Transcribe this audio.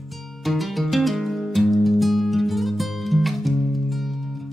(no speech)